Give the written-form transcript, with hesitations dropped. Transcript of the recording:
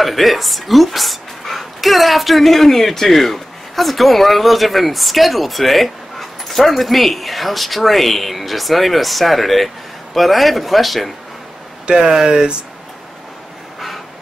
It is. Oops. Good afternoon, YouTube. How's it going? We're on a little different schedule today. Starting with me. How strange. It's not even a Saturday. But I have a question. Does